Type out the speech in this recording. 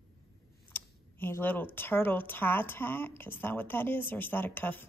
A little turtle tie tack. Is that what that is, or is that a cuff